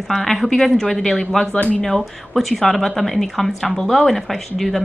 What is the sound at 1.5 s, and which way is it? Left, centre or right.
Speech, left.